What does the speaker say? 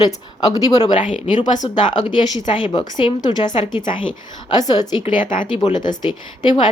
अगदी बरोबर आहे, निरूपासुद्धा अगदी अशीच आहे बघ, सेम तुझ्यासारखीच आहे, असंच इकडे आता ती बोलत असते. तेव्हा.